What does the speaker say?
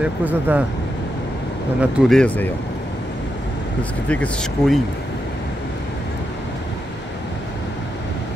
É coisa da natureza aí, ó. Por isso que fica esse escurinho.